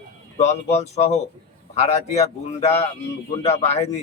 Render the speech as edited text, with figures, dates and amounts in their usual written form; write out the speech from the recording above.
দলবল সহ ভাড়াটিয়া গুন্ডা বাহিনী।